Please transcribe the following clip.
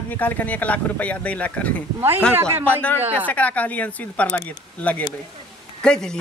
आदमी कहलखिन 1 लाख रुपया दै ला कर। मैया के। 15 रुपया सैकड़ा कहलियन सूद पर लगेबै। कहि देलियै।